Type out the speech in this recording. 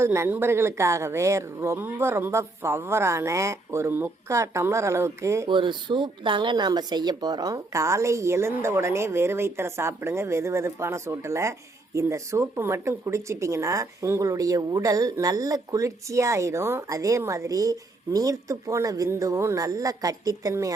நண்பர்களுக்காகவே ரொம்ப ரொம்ப பவரான ஒரு 3/4 டம்ளர் அளவுக்கு ஒரு சூப் தாங்க நாம் செய்ய போகிறோம். காலை எழுந்த உடனே வெறும் வயிற்றுல சாப்பிடுங்க. வெது வெதுப்பான சூட்டில் இந்த சூப்பு மட்டும் குடிச்சிட்டிங்கன்னா உங்களுடைய உடல் நல்ல குளிர்ச்சியாக ஆயிடும். அதே மாதிரி நீர்த்து போன விந்துவும் நல்ல கட்டித்தன்மை.